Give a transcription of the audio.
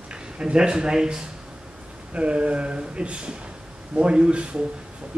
And that makes it more useful for